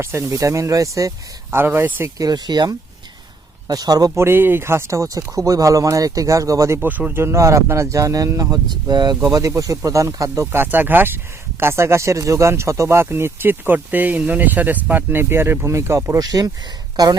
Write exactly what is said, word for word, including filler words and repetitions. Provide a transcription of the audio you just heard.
Percent vitamin রয়েছে, আরও রয়েছে ক্যালসিয়াম। সর্বোপরি এই ঘাসটা হচ্ছে খুবই ভালো মানের একটি ঘাস গবাদি পশুর জন্য। আর আপনারা জানেন হচ্ছে গবাদি পশুর প্রধান খাদ্য কাঁচা ঘাস। কাঁচা ঘাসের যোগান শতভাগ নিশ্চিত করতে ইন্দোনেশিয়ার স্মার্ট নেপিয়ারের ভূমিকা অপরিসীম, কারণ।